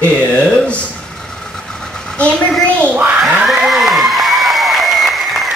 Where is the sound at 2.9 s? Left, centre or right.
Right.